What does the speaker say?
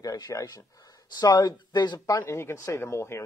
Negotiation. So there's a bunch, and you can see them all here.